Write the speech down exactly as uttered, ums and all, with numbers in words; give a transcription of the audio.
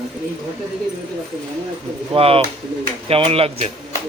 এই ঘরটা থেকে বেরোতে পারতো না, এমন একটা ওয়াও, কেমন লাগছে?